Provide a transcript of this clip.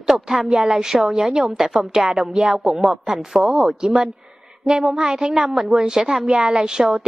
Tục tham gia live show Nhớ Nhung tại phòng trà Đồng Giao, quận 1, thành phố Hồ Chí Minh. Ngày 2 tháng 5, Mạnh Quỳnh sẽ tham gia live show.